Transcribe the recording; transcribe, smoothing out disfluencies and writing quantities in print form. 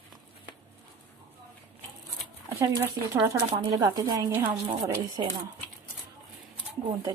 अच्छा व्यूअर्स, ये थोड़ा थोड़ा पानी लगाते जाएंगे हम और इसे ना गूंदते।